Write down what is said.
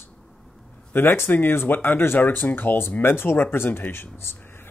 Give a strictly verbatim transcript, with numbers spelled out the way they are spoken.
The next thing is what Anders Ericsson calls mental representations.